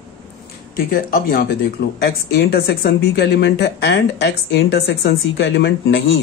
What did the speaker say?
ठीक है, अब यहाँ पे देख लो x A intersection B का एलिमेंट है and x A intersection C का एलिमेंट नहीं।